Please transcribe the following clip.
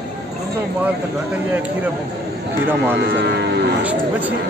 दोंदो माल तो घट ही है, खीरा। खीरा माल है ज़्यादा। माशाअल्लाह।